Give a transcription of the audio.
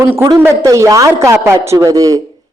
உன் குடும்பத்தை யார் காப்பாற்றுவது?